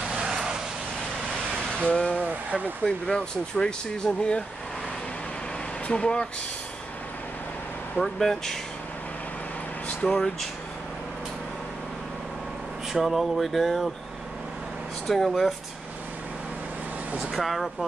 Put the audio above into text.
Haven't cleaned it out since race season here. Toolbox, workbench, storage, shot all the way down, stinger lift. There's a car up on